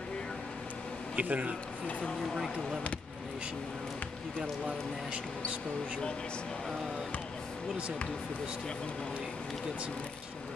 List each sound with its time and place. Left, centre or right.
1.1 s a man's voice: right
4.4 s speech: right